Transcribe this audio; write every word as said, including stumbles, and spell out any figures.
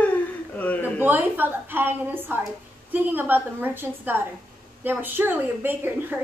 The boy felt a pang in his heart, thinking about the merchant's daughter. There was surely a baker in her.